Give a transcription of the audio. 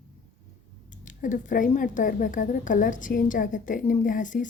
ಅದು ಫ್ರೈ ಮಾಡ್ತಾ ಇರಬೇಕಾದ್ರೆ ಕಲರ್ ಚೇಂಜ್ ಆಗುತ್ತೆ. ನಿಮಗೆ ಹಸಿ.